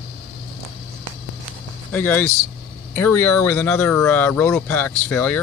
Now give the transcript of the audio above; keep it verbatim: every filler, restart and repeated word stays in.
Hey guys, here we are with another uh, Rotopax failure.